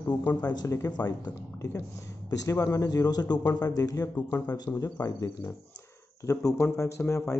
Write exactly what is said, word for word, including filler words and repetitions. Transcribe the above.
Two point five से लेके five तक, ठीक है। पिछली बार मैंने ज़ीरो से two point five देख लिया, अब two point five से मुझे फाइव देखना है। तो जब two point five से मैं फाइव।